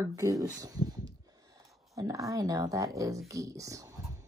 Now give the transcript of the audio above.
Goose. And I know that is geese.